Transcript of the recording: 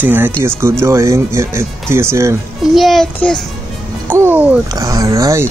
It tastes good though, it tastes here. Yeah, it tastes good. Alright.